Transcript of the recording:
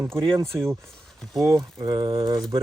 Конкуренцію по збереженню.